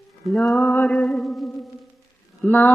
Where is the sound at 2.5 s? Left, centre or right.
Left.